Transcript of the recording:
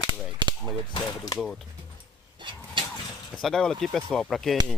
Velho, como ele observa dos outros. Essa gaiola aqui, pessoal, pra quem